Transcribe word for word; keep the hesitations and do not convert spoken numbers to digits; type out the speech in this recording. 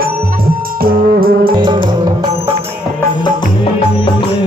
तूने।